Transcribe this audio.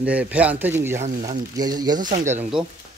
근데 배 안 터진 게 한 6상자 정도?